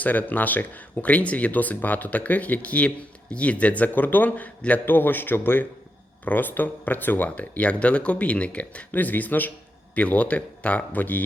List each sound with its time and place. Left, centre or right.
0.0 s speech: left